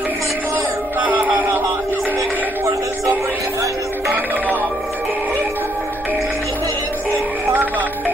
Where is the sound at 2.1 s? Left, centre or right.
Right.